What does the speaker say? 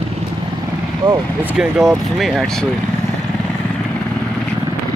Oh, it's gonna go up for me, actually.